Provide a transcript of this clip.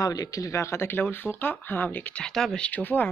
هاوليك ال vert هذاك لو الفوقه، هاوليك تحتها باش تشوفوا.